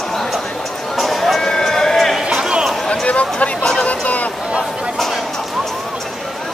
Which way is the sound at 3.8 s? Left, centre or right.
Left.